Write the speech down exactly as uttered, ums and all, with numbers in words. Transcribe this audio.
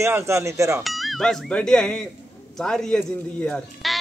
हाल चाल नहीं तेरा? बस बढ़िया है, चाल रही है जिंदगी यार।